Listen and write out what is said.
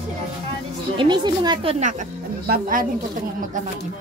Imisin mo nga ito, nak. At babanin ko itong mag-amang ito.